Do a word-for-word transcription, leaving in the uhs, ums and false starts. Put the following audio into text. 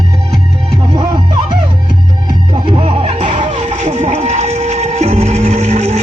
అమ్మా, అమ్మా, అమ్మా.